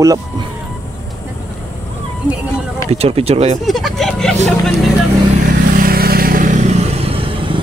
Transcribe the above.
Ulap. Picture picture kayo.